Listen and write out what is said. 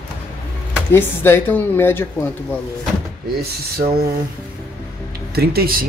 Esses daí estão em média quanto o valor? Esses são 35.